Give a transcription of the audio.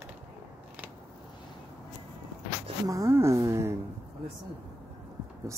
Come on. Listen.